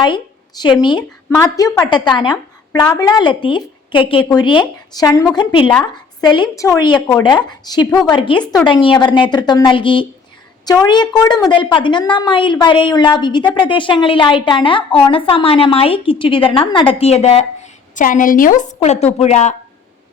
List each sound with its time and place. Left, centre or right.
0.0 s a woman's voice: centre